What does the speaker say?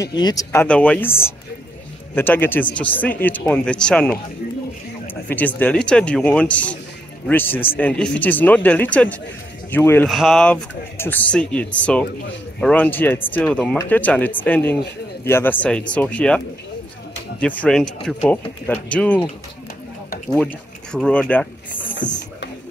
It. Otherwise, the target is to see it on the channel. If it is deleted, you won't reach this end. If it is not deleted, you will have to see it. So around here, it's still the market and it's ending the other side. So here, different people that do wood products.